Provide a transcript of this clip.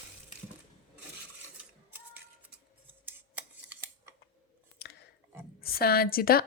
Sajida.